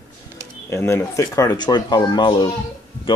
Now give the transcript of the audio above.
And then a thick card of Troy Polamalu.